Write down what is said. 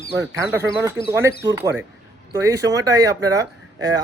ঠান্ডার সময় মানুষ কিন্তু অনেক ট্যুর করে। তো এই সময়টাই আপনারা।